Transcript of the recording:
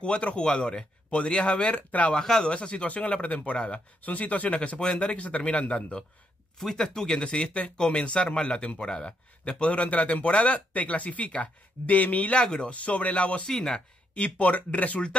4 jugadores. Podrías haber trabajado esa situación en la pretemporada. Son situaciones que se pueden dar y que se terminan dando. Fuiste tú quien decidiste comenzar mal la temporada. Después, durante la temporada, te clasificas de milagro sobre la bocina y por resultado.